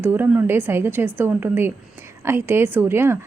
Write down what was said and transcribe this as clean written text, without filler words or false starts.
దూరం నుండే సైగ చేస్తూ ఉంటుంది. అయితే సూర్య.